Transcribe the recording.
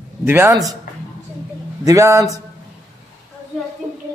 Divyansh, Divyansh.